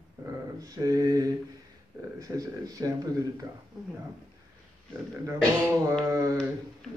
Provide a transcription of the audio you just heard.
C'est un peu délicat. Hein. D'abord,